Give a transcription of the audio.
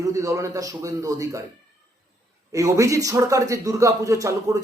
বিরোধী দলনেতা শুভেন্দু অধিকারী। এই অভিজিৎ সরকার যে দুর্গাপুজো চালু করেছে।